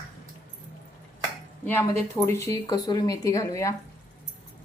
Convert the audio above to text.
यामध्ये थोडीशी कसुरी मेथी घालूया.